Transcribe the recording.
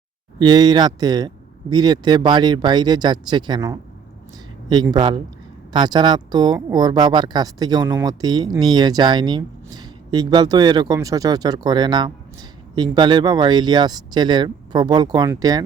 এই রাতে বিরেতে বাড়ির বাইরে যাচ্ছে কেন? ইকবাল, তাছাড়া তো ওর বাবার কাছ থেকে অনুমতি নিয়ে যায়নি। ইকবাল তো এরকম সচরাচর করে না। ইকবালের বাবা ইলিয়াস ছেলের প্রবল কণ্ঠে।